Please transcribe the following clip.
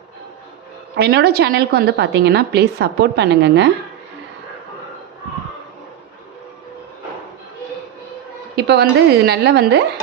என்னோடய சேனலுக்கு வந்து பார்த்திங்கன்னா ப்ளீஸ் சப்போர்ட் பண்ணுங்கங்க. இப்போ வந்து இது நல்லா வந்து